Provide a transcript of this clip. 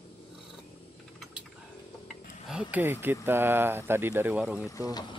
Oke, kita tadi dari warung itu.